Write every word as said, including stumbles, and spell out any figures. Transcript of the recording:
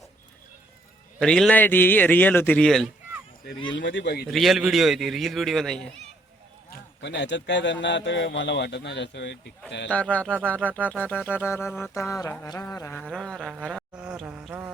Reel नाही ती, real होती, रिअल. ते रील मध्ये बघितलं. रिअल व्हिडिओ आहे ती, रील व्हिडिओ नाही आहे. पण ह्याच्यात काय त्यांना आता मला वाटत नाही जास्त वेळ टिकता.